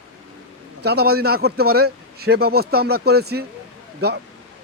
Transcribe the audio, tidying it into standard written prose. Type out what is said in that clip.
চাঁদাবাজি না করতে পারে সে ব্যবস্থা আমরা করেছি।